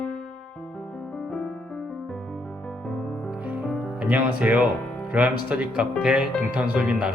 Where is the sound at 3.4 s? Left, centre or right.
Right.